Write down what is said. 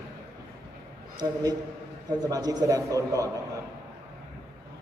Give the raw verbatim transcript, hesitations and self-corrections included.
ท่านสมาชิกท่านสมาชิกแสดงตนก่อนนะครับ